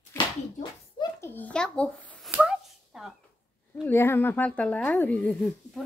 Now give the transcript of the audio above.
Y yo sé que ya hago falta. Le hace más falta la Adri.